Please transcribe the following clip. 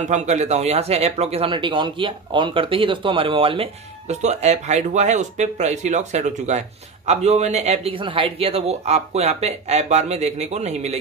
Confirm कर लेता हूँ। यहाँ से ऐप लॉक के सामने टिक ऑन किया, ऑन करते ही दोस्तों हमारे मोबाइल में दोस्तों ऐप हाइड हुआ है, उस पर privacy lock set हो चुका है। अब जो मैंने एप्लीकेशन हाइड किया था वो आपको यहाँ पे ऐप बार में देखने को नहीं मिलेगी।